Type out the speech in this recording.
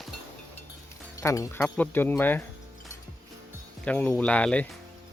ท่านขับรถยนต์มา จังหรูหราเลย